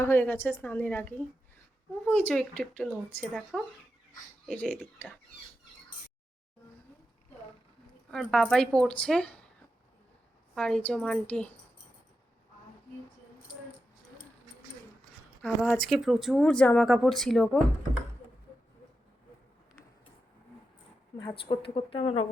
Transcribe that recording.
হয়ে গেছে স্নানের আগেই। ওই যে একটু একটু নড়ছে দেখো, এই যে এদিকটা। আর বাবাই পড়ছে। আর এই যে মান্টি। বাবা আজকে প্রচুর জামা কাপড় ছিল গো, ভাঁজ করতে করতে আমার।